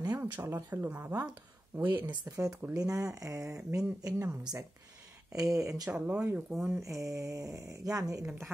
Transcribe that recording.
وإن شاء الله نحله مع بعض ونستفاد كلنا من النموذج. إن شاء الله يكون يعني الامتحان.